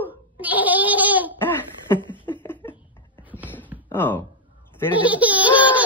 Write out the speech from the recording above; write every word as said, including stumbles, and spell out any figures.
Oh, Vader.